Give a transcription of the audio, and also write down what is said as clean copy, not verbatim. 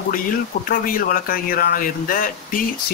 குடியில் குற்றவியல் வழக்கறிஞராக இருந்த டி.